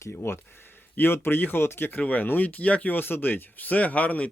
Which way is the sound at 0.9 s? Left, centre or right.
Left.